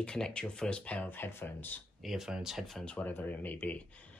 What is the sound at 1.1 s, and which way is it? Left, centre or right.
Speech, left.